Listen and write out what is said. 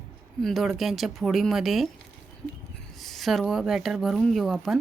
दोडक्यांच्या फोडीमध्ये सर्व बॅटर भरून घेऊ आपण.